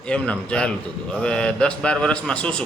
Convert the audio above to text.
એમનેમ ચાલતું હતું. હવે 10-12 વર્ષમાં શું શું?